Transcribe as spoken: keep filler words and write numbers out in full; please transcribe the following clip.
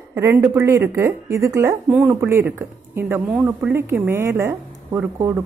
ரெண்டு புள்ளி இருக்குது, இதுக்குள்ள மூணு புள்ளி இருக்குது. இந்த மூணு புள்ளிக்கு மேலே ஒரு கோடு.